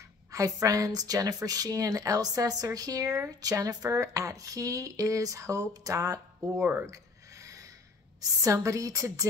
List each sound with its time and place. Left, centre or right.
0.3 s a woman's voice: right
6.6 s speech: right
6.9 s a sound: right
8.2 s speech: right